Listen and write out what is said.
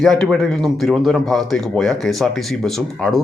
ഈരാറ്റുപേട്ടയിൽ നിന്നും തിരുവനന്തപുരം ഭാഗത്തേക്ക് പോയ KSRTC ബസും അടൂർ